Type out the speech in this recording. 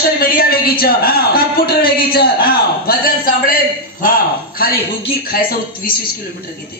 Social media वेगी छ, हा। कम्प्युटर वेगी छ, हा। भजन सांभळे, हा। खाली हुग्गी खाय सारू 20-20 किलोमीटर गेते।